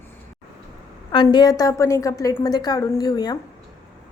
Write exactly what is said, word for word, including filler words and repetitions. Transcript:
अंडी आता आपण एका प्लेटमध्ये काढून घेऊया.